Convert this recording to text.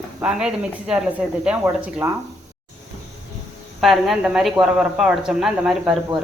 வாங்க, இது மிக்ஸி ஜாரில் சேர்த்துட்டேன், உடச்சிக்கலாம். பாருங்கள், இந்த மாதிரி குறை குறைப்பாக உடச்சோம்னா இந்த மாதிரி பருப்பு வரும்.